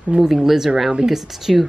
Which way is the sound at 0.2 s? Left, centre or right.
Centre.